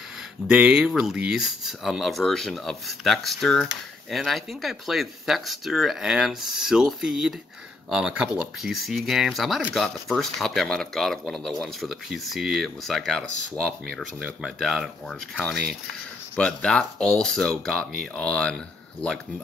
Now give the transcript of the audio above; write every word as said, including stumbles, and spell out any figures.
They released um, a version of Thexder, and I think I played Thexder and Silpheed, um, a couple of P C games. I might have got the first copy I might have got of one of the ones for the P C. It was like at a swap meet or something with my dad in Orange County. But that also got me on like